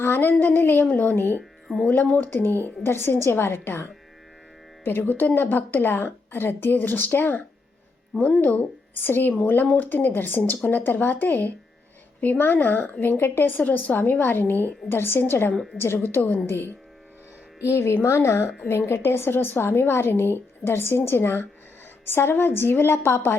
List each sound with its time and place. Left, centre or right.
0.0 s speech: left
1.6 s speech: centre
2.1 s speech: left
13.7 s speech: left
17.7 s speech: left